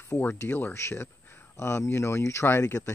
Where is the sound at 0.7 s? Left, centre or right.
Left.